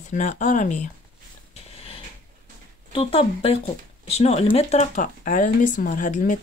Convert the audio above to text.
أثناء رمية. تطبق شنو؟ المطرقة على المسمار. هاد.